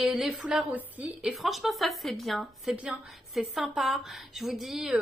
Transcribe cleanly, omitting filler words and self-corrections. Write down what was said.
Et les foulards aussi. Et franchement, ça c'est bien, c'est bien, c'est sympa. Je vous dis,